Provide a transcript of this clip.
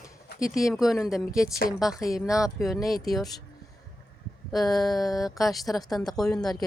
Gideyim gönlünden mi geçeyim bakayım ne yapıyor ne ediyor. Karşı taraftan da koyunlar.